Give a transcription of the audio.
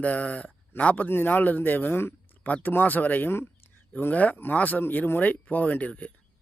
இந்த 45 நாள்லேருந்தேவும் 10 மாதம் வரையும் இவங்க மாதம் இருமுறை போக வேண்டியிருக்கு.